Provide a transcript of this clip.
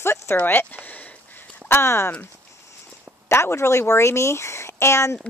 Foot through it. That would really worry me. And